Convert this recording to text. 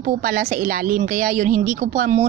Po pala sa ilalim. Kaya yun, hindi ko po muna.